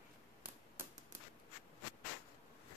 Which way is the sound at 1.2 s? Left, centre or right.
Left.